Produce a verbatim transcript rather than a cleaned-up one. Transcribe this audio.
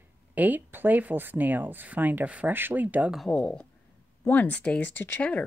Eight playful snails find a freshly dug hole. One stays to chatter.